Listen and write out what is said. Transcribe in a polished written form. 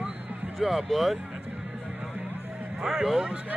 Good job, bud. There you go.